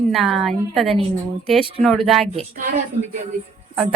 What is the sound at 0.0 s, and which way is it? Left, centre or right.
Speech, centre.